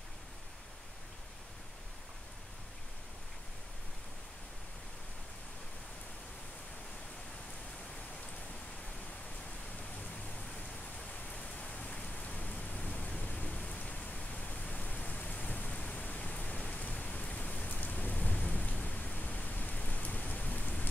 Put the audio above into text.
(no speech)